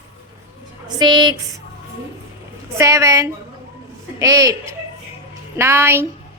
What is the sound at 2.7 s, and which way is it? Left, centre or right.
A woman's voice, centre.